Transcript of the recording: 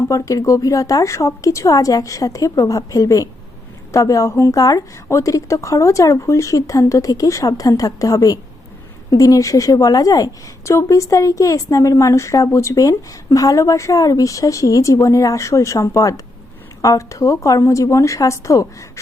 সম্পর্কের গভীরতা সবকিছু আজ একসাথে প্রভাব ফেলবে। তবে অহংকার, অতিরিক্ত খরচ আর ভুল সিদ্ধান্ত থেকে সাবধান থাকতে হবে। দিনের শেষে বলা যায়, 24 তারিখে ইসলামের মানুষরা বুঝবেন ভালোবাসা আর বিশ্বাসই জীবনের আসল সম্পদ। অর্থ, কর্মজীবন, স্বাস্থ্য।